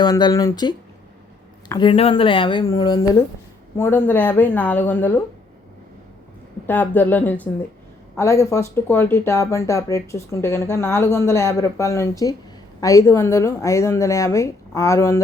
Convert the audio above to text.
వందల నుంచి 250, 300, 350, 400 టాప్ ధరలో నిలిచింది. అలాగే first quality top and top rate చూసుకుంటే కనుక 450 రూపాయల నుంచి 500, 550, 600.